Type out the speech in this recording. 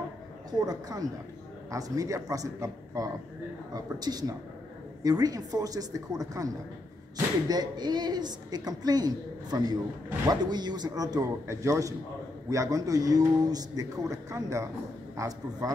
Code of conduct as media practitioner, it reinforces the code of conduct. So if there is a complaint from you, what do we use in order to adjudge you? We are going to use the code of conduct as provided.